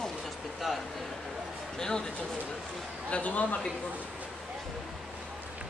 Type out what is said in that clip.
Cosa aspettarti. Cioè, io non ho detto nulla. La tua mamma che.